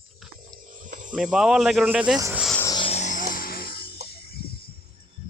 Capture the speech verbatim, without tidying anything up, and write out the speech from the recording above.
మీ బావాల దగ్గర ఉండేది.